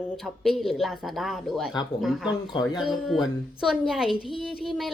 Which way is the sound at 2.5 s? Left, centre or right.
Centre.